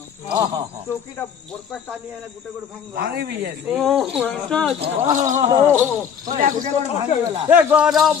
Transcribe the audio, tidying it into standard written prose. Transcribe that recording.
ହଁ, ହଁ, ହଁ। ଚୌକିଟା ବରକସଟା ନି ହେଲେ ଗୁଟେ ଗୋଟେ ଭାଙ୍ଗି ଭାଙ୍ଗି ବି ଯାଏସି। ଓ, ଏନ୍ତା ଅଛି। ହଁ, ହଁ, ହଁ। ଏଇଟା ଗୁଟେ ଗୋଟେ ଭାଙ୍ଗିଗଲା। ଏ ଗରବ।